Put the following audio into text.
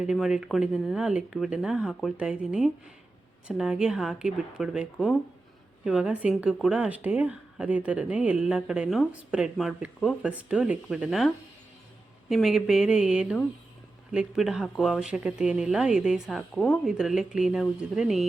Ready ಮಾಡಿ ಇಟ್ಕೊಂಡಿದ್ದೀನಲ್ಲ, ಆ ಲಿಕ್ವಿಡನ್ನು ಹಾಕ್ಕೊಳ್ತಾ ಇದ್ದೀನಿ. ಚೆನ್ನಾಗಿ ಹಾಕಿ ಬಿಟ್ಬಿಡಬೇಕು. ಇವಾಗ ಸಿಂಕು ಕೂಡ ಅಷ್ಟೇ, ಅದೇ ಥರನೇ ಎಲ್ಲ ಕಡೆಯೂ ಸ್ಪ್ರೆಡ್ ಮಾಡಬೇಕು ಫಸ್ಟು ಲಿಕ್ವಿಡನ್ನು. ನಿಮಗೆ ಬೇರೆ ಏನು ಲಿಕ್ವಿಡ್ ಹಾಕುವ ಅವಶ್ಯಕತೆ ಏನಿಲ್ಲ, ಇದೇ ಸಾಕು. ಇದರಲ್ಲೇ ಕ್ಲೀನಾಗಿ ಉಜ್ಜಿದ್ರೆ.